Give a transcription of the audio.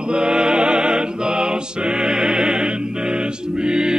That thou sendest me.